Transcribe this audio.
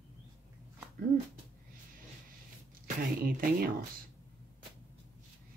Okay, anything else?